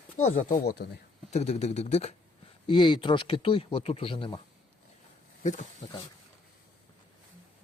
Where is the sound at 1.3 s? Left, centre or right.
Left.